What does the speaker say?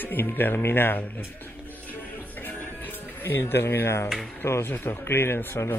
Interminable. Interminable. Todos estos clearance son los